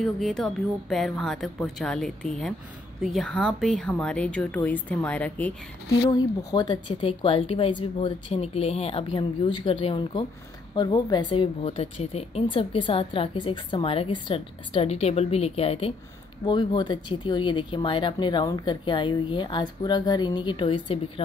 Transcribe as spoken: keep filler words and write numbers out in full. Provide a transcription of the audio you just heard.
हो गई है तो अभी वो पैर वहाँ तक पहुँचा लेती है। तो यहाँ पे हमारे जो टॉयज़ थे मायरा के, तीनों ही बहुत अच्छे थे, क्वालिटी वाइज भी बहुत अच्छे निकले हैं। अभी हम यूज कर रहे हैं उनको और वो वैसे भी बहुत अच्छे थे। इन सब के साथ राकेश एक समायरा की स्टडी टेबल भी लेके आए थे, वो भी बहुत अच्छी थी। और ये देखिए मायरा अपने राउंड करके आई हुई है। आज पूरा घर इन्हीं के टॉयज़ से बिखरा।